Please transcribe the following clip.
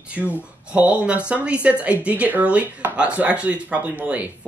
2 haul. Now, some of these sets I did get early, so actually it's probably more like a